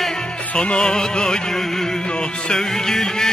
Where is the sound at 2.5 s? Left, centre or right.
Centre.